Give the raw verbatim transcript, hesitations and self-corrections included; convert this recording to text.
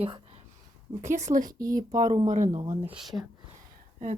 Кислих і пару маринованих ще.